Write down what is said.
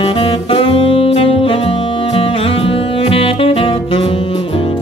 (no speech)